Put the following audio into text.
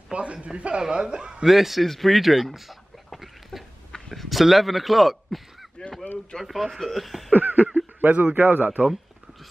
Buzzing, to be fair, man. This is pre-drinks. It's 11 o'clock. Yeah, well, drive faster. Where's all the girls at, Tom?